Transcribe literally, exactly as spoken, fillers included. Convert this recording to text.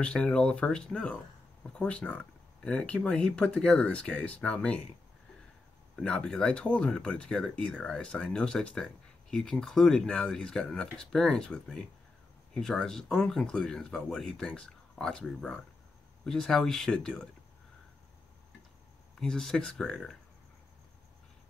Understand it all at first? No, of course not. And keep in mind, he put together this case, not me. Not because I told him to put it together either. I assigned no such thing. He concluded now that he's got enough experience with me, he draws his own conclusions about what he thinks ought to be run, which is how he should do it. He's a sixth grader.